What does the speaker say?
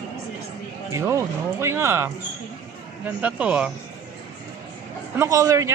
Yun, okay nga. Ganda to ah. Anong color niya?